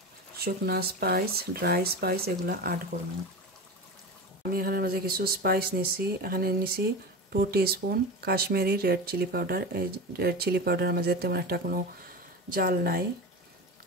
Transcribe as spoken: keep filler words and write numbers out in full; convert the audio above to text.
শুকনা spice, dry spice এগুলো add করবো। আমি এখানের মাঝে কিছু স্পাইস নিছি। এখানে নিছি two teaspoon Kashmiri red chilli powder. এই রেড চিলি পাউডারের মাঝে তেমন একটা কোনো জাল নাই।